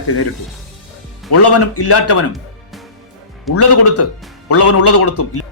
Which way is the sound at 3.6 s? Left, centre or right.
Left.